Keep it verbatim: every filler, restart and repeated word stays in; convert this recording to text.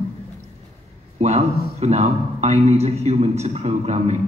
Well, for now, I need a human to program me.